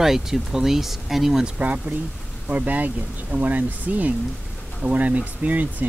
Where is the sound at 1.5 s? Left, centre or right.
Right.